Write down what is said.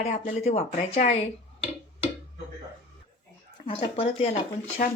आपल्याला ते वापरायच्या आहे. आता परत याला आपण छान.